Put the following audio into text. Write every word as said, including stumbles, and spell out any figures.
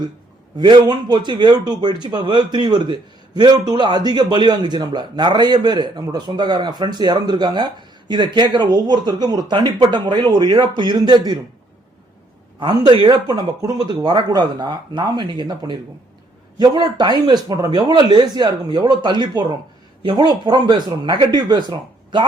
Wave one போச்சு, wave two போயிடுச்சு, இப்போ வேவ் த்ரீ வருது. வேவ் டூல அதிக பலி வாங்குச்சு நம்மள. நிறைய பேர் நம்மளோட சொந்தக்காரங்க, ஃப்ரெண்ட்ஸ் இறந்துருக்காங்க. இதை கேட்குற ஒவ்வொருத்தருக்கும் ஒரு தனிப்பட்ட முறையில் ஒரு இழப்பு இருந்தே தீரும். அந்த இழப்பு நம்ம குடும்பத்துக்கு வரக்கூடாதுன்னா நாம இன்னைக்கு என்ன பண்ணியிருக்கோம்? எவ்வளோ டைம் வேஸ்ட் பண்றோம், எவ்வளோ லேசியா இருக்கும், எவ்வளோ தள்ளி போடுறோம், எவ்வளோ புறம் பேசுறோம், நெகட்டிவ் பேசுறோம்.